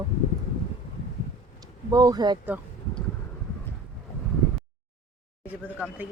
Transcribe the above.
બહુ છે આજ તો. બીજું બધું કામ થઈ ગયું.